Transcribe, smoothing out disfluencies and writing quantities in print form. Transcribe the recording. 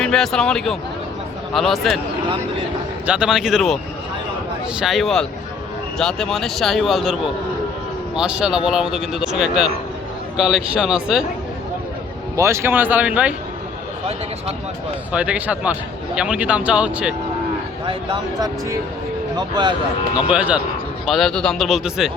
ভাই আসসালামু আলাইকুম, ভালো আছেন? যাতে মানে কি ধরবো? শাহিওয়াল। যাতে মানে শাহিওয়াল ধরবো। মাশাআল্লাহ বলার মতো কিন্তু দর্শক একটা কালেকশন আছে। বয়স কেমন আছে আলামিন ভাই? 6 থেকে 7 মাস বয়স। 6 থেকে 7 মাস। কেমন কি দাম চাওয়া হচ্ছে? ভাই দাম চাচ্ছি 90,000। 90,000। বাজারে তো দাম দর বলতেছে।